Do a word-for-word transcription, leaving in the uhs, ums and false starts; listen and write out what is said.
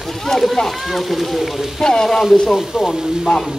På fjärde plats råkade så var det Per Andersson från Malmö.